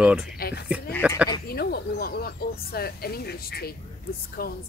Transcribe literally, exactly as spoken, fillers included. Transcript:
Road. Excellent. And you know what we want? We want also an English tea with scones.